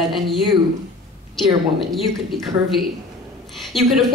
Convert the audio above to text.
And you, dear woman, you could be curvy. You could afford.